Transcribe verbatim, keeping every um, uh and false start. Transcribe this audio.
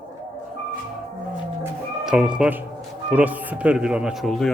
Tavuk var. Burası süper bir anaç oldu.